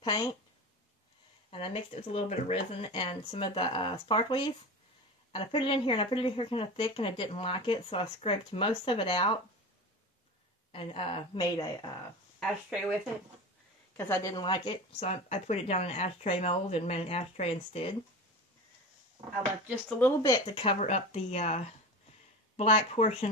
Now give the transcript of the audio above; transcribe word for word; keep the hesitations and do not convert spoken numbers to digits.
paint, and I mixed it with a little bit of resin and some of the uh, sparklies. And I put it in here, and I put it in here kind of thick, and I didn't like it, so I scraped most of it out and uh, made a uh, ashtray with it because I didn't like it. So I, I put it down in an ashtray mold and made an ashtray instead. I left just a little bit to cover up the uh, black portion.